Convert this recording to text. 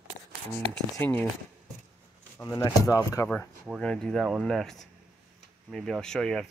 And you can continue on the next valve cover. We're going to do that one next. Maybe I'll show you after.